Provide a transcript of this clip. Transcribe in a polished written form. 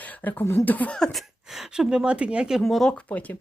Рекомендувати, щоб не мати ніяких морок потім.